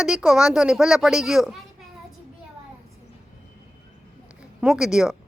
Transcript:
દીકો, વાંધો નહીં, ભલે પડી ગયું. મૂકી દ્યો.